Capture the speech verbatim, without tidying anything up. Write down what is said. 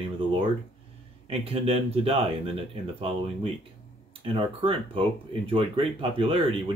Name of the Lord, and condemned to die in the, in the following week. And our current pope enjoyed great popularity when